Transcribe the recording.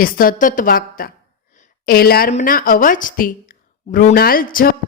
સતત વાગતા એલાર્મના અવાજથી મૃણાલ ઝપ.